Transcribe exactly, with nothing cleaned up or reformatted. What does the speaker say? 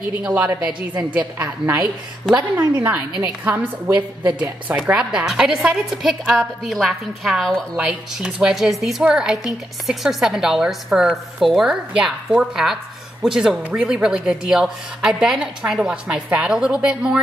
Eating a lot of veggies and dip at night. eleven ninety-nine, and it comes with the dip. So I grabbed that. I decided to pick up the Laughing Cow light cheese wedges. These were, I think, six or seven dollars for four. Yeah, four packs, which is a really, really good deal. I've been trying to watch my fat a little bit more.